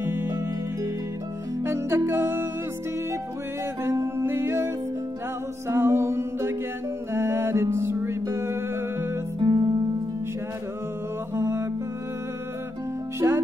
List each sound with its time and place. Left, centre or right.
0.0 s music: right
1.6 s music: right
3.8 s music: right
5.7 s music: right
9.4 s music: right
11.3 s music: right
13.2 s music: right